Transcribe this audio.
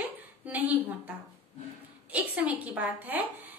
नहीं होता। एक समय की बात है।